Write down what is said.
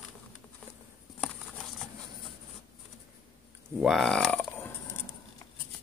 Wow.